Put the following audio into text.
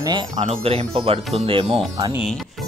అనుగ్రహింపబడుతుందేమో అని.